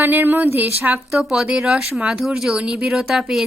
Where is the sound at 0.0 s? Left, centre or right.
Right.